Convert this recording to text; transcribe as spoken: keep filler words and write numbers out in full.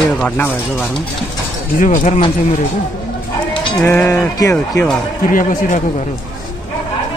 यो घटना भएको घरमा हिजो भर्खर मान्छे मरेको। ए के हो के भयो? क्रिया बसिरहेको घर हो।